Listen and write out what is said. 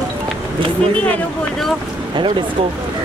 दीदी हेलो बोल दो। Hello disco.